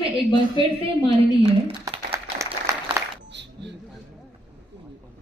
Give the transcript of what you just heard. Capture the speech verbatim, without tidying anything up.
एक बार फिर से माननीय।